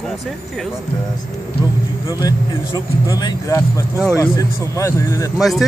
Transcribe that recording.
Com certeza. Acontece. O jogo de dama é ingrato, mas tem uns parceiros que são mais ainda, né? Mas tem.